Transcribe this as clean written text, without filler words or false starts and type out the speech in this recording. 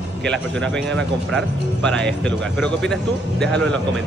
Que las personas vengan a comprar para este lugar. Pero ¿qué opinas tú? Déjalo en los comentarios.